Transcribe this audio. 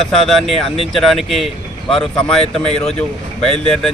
ప్రసాదాన్ని అందించడానికి వారు సమాయత్తమై ఈరోజు బయలుదేరడం.